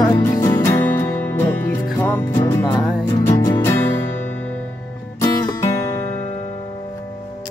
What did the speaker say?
What we've compromised.